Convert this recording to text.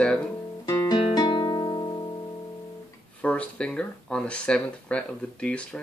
7. First finger on the 7th fret of the D string.